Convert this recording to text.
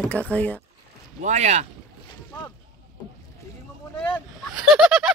Nagkakaya. Buhaya. Tigil mo muna yan.